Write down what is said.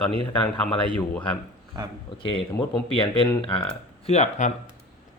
ตอนนี้กำลังทำอะไรอยู่ครับ ครับ โอเค สมมุติผมเปลี่ยนเป็นเคลือบครับ